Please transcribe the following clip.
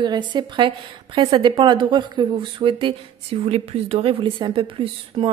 C'est prêt. Après, ça dépend la dorure que vous souhaitez. Si vous voulez plus doré, vous laissez un peu plus. Moi,